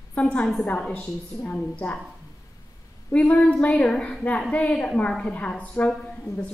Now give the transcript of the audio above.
sometimes about issues surrounding death. We learned later that day that Mark had had a stroke and was